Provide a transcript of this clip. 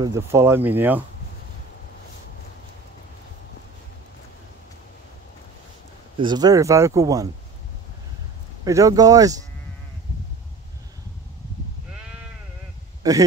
To follow me now. There's a very vocal one. What you doing, guys?